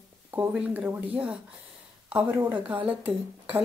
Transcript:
கோவிலுங்கிறபடியாக அவரோட காலத்து.